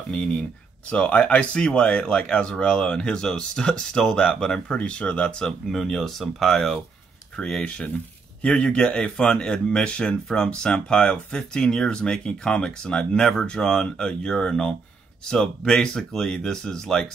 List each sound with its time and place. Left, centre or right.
0.1 s speech: left
5.7 s speech: centre
7.3 s speech: centre